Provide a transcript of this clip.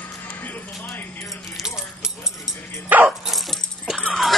Beautiful night here in New York. The weather is going to get.